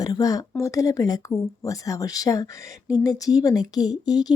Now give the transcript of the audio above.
ಬರುವ ಮೊದಲ ಬೆಳಕು ಹೊಸ ವರ್ಷ ನಿನ್ನ ಜೀವನಕ್ಕೆ ಹೇಗೆ.